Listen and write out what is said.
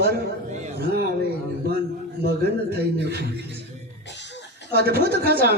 ના આવે, મન મગન થઈને ફરે. અદ્ભુત ખજાનો.